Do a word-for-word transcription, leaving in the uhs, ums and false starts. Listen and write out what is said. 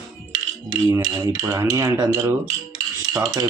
దీని ఇప్పుడు హనీ అంటే అందరూ షాక్.